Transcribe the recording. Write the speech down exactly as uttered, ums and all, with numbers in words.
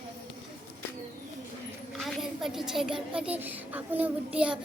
આ ગણપતિ છે. ગણપતિ આપણને બુદ્ધિ આપે.